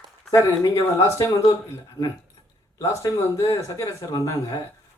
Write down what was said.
Sir, நீங்கள் last time வந்து, இல்லை அண்ணன், லாஸ்ட் டைம் வந்து சத்யராஜ் சார் வந்தாங்க.